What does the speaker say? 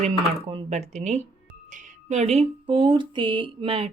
Trim ಮಾಡ್ಕೊಂಡು ಬರ್ತೀನಿ. ನೋಡಿ, ಪೂರ್ತಿ ಮ್ಯಾಟ್.